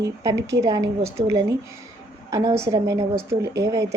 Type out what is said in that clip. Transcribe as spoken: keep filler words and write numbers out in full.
పనికిరాని వస్తువులని, అనవసరమైన వస్తువులు ఏవైతే.